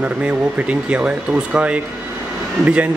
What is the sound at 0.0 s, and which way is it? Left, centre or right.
Speech, centre.